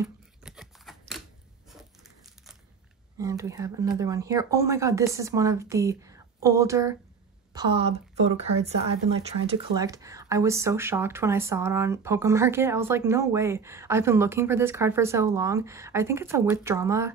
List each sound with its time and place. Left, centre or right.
0.0 s scissors: centre
1.7 s crumpling: centre
3.2 s a woman's voice: centre